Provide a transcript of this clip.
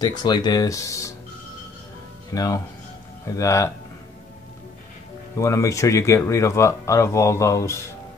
Sticks like this, you know, like that. You want to make sure you get rid of out of all those.